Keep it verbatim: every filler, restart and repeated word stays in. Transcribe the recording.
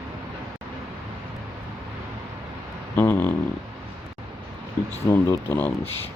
Hmm. üç yüz on dört ton almış.